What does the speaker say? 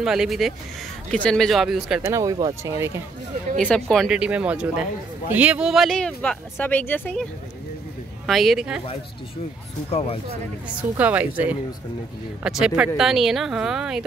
वाले भी थे किचन में जो आप यूज़ करते हैं ना, वो भी बहुत अच्छे हैं। देखें ये सब क्वांटिटी में मौजूद है। ये वो वाले सब एक जैसे ही है? हाँ ये दिखाएं। वाइप्स टिश्यू, सूखा वाइप्स है, सूखा वाइप्स है यूज़ करने के लिए। अच्छा फटता नहीं है ना। हाँ ये तो।